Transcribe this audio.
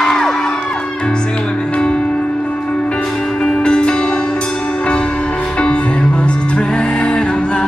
Sing it with me. There was a thread of light.